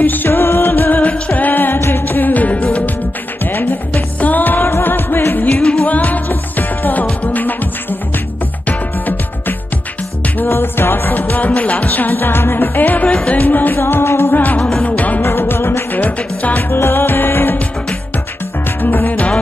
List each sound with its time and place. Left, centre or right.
0.0 s music: left
5.6 s music: centre
5.9 s music: left
8.6 s music: left
10.4 s music: left
13.1 s music: left
13.4 s music: left
13.7 s music: left
14.3 s music: left
15.2 s music: left
16.0 s music: left
16.7 s music: left
18.8 s music: left